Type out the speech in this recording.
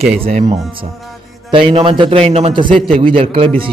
Chiesa e Monza. Tra il 93 e il 97 guida il club.